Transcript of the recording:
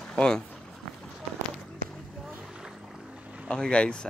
Oh. Okay guys.